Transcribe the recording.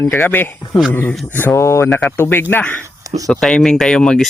Kagabi. So nakatubig na. So timing tayo mag